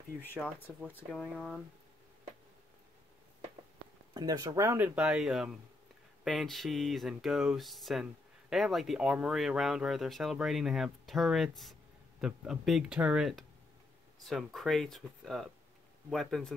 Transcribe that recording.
Few shots of what's going on. And they're surrounded by banshees and ghosts, and they have like the armory around where they're celebrating. They have turrets, a big turret, some crates with weapons.